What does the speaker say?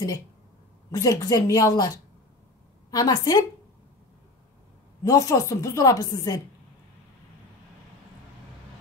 Güzel güzel miyavlar. Ama sen nofrosun, buzdolabısın sen.